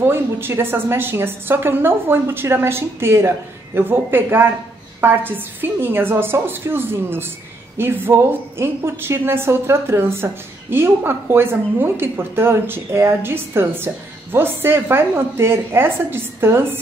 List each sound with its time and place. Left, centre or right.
0.0 s a woman's voice: right